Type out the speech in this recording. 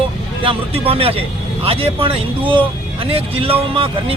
ત્યાં મૃત્યુ પામ્યા છે. આજે પણ હિન્દુઓ અનેક જિલ્લાઓમાં ઘરની